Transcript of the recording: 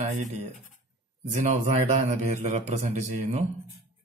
ഐഡിയെ സിനോസൈഡ എന്ന പേരിൽ റെപ്രസെന്റ് ചെയ്യുന്നു.